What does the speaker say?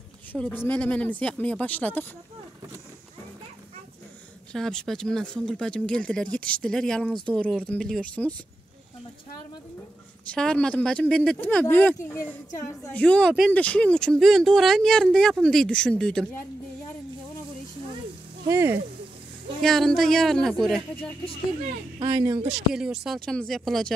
Şöyle biz melemenimizi yapmaya başladık. Rabiş bacımla Songül bacım geldiler, yetiştiler. Yalnız doğruyordum biliyorsunuz. Ama çağırmadın mı? Çağırmadım bacım. Ben de dedim ya büyün. Yo, ben de şuyun için büyün doğrayayım, yarın da yapayım diye düşündüydüm. Yarın da ona göre işin olur. He. Yarın da yarına göre. Yapacak, kış geliyor. Aynen, kış geliyor, salçamız yapılacak.